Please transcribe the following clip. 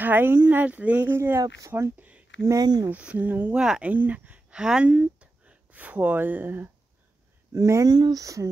Keiner Seele von Menschen, nur eine Handvoll Menschen.